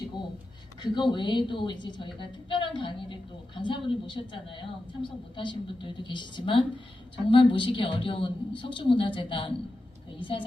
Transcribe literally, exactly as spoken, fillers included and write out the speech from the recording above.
그거 외에도 이제 저희가 특별한 강의를 또 강사분을 모셨잖아요. 참석 못하신 분들도 계시지만 정말 모시기 어려운 석주문화재단 그 이사장.